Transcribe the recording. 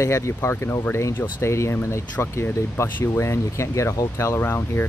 They have you parking over at Angel Stadium and they truck you, they bus you in. You can't get a hotel around here.